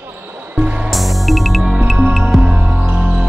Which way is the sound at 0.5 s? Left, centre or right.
Right.